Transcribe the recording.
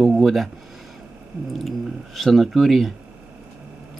Года в санатории.